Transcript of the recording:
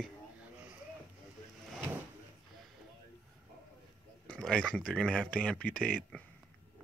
I think they're going to have to amputate.